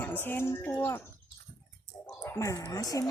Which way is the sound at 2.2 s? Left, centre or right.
Left.